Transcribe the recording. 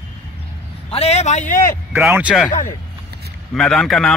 अरे भाई ये ग्राउंड मैदान का नाम।